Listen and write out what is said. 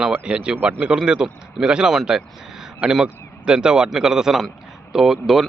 ह्यांची वाटणी करून देतो, तुम्ही कशाला म्हणताय? आणि मग त्यांचा वाटणी करत असताना तो दोन.